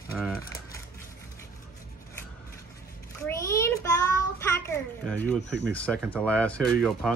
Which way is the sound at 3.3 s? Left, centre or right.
Centre.